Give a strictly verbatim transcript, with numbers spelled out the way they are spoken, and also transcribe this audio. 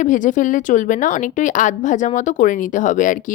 ভেজে ফেললে চলবে না, অনেকটাই আধ ভাজা মতো করে নিতে হবে আর কি।